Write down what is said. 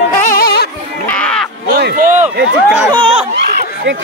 Oi,